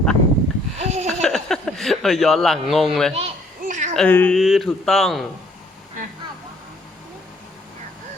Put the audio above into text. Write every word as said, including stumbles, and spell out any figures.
เออย้อนหลังงงเลย เออ ถูกต้อง อ่ะ